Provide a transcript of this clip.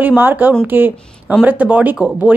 मारकर उनके मृत बॉडी को बोरी।